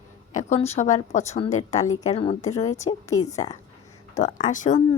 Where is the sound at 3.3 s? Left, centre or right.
Left.